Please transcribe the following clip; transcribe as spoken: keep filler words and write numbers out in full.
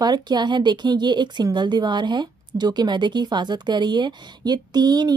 फ़र्क क्या है, देखें ये एक सिंगल दीवार है जो कि मैदे की हिफाजत कर रही है, ये तीन।